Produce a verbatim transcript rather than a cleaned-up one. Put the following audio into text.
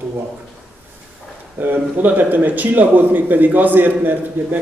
Oda tettem egy csillagot, mégpedig azért, mert ugye.